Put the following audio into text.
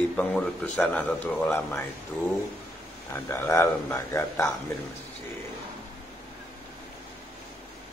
Pengurus Besar Nahdlatul Ulama itu adalah lembaga takmir masjid.